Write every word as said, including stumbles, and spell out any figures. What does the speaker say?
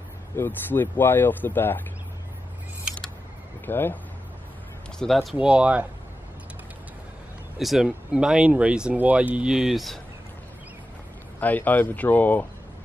It would slip way off the back. Okay, so that's why is the main reason why you use a overdraw.